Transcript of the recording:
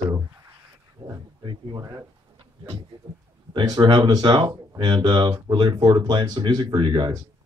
So, yeah, anything you want to add? Thanks for having us out, and we're looking forward to playing some music for you guys.